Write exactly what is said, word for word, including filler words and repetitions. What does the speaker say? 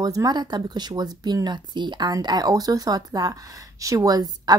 Was mad at her because she was being naughty, and I also thought that she was.